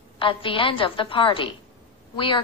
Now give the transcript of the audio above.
At the end of the party, we are